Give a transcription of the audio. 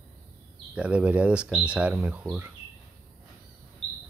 Ya debería descansar mejor.